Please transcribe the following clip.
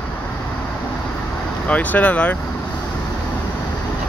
Oh, he said hello.